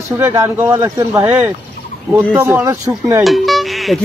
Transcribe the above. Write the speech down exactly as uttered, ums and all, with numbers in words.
সুখে গান কবা লাগছেন ভাই, মোর তো মনে সুখ নাই।